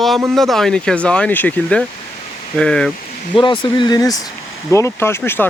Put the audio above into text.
Devamında da aynı keza aynı şekilde. Burası bildiğiniz dolup taşmışlar.